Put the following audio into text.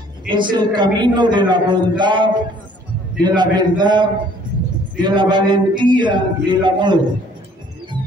Es el camino de la bondad, de la verdad, de la valentía y el amor.